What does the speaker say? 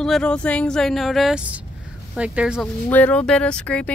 Little things I noticed, like there's a little bit of scraping.